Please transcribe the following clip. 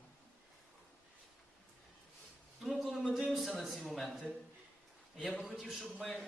Тому, коли ми дивимося на ці моменти, я би хотів, щоб ми